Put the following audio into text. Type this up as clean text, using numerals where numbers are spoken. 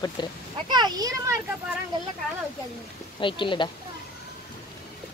படுத்துற. அக்கா ஈரமா இருக்க பாறாங்கல்ல காலை வைக்காதீங்க. வைக்கலடா.